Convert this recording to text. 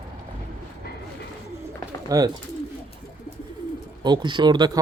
Evet. O kuş orada.